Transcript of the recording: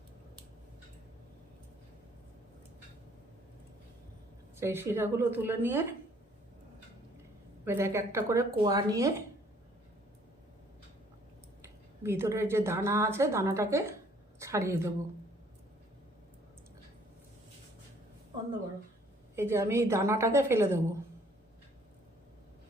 সেই শিরাগুলো তুলে নিয়ে এবার এক একটা করে কোয়া নিয়ে ভিতরের যে দানা আছে দানাটাকে ছাড়িয়ে দেবো। বন্ধ করো। এই যে আমি এই দানাটাকে ফেলে দেবো।